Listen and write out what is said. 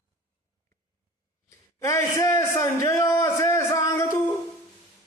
ऐसे संजयो असे सांग तू.